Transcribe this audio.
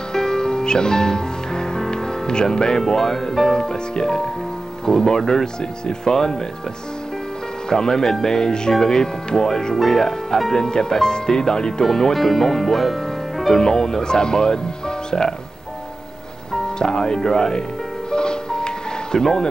J'aime bien boire, là, parce que Cool Boarders, c'est le fun, mais c'est parce que quand même être bien givré pour pouvoir jouer à pleine capacité. Dans les tournois, tout le monde boit. Tout le monde a sa Bud, sa High Dry. Tout le monde.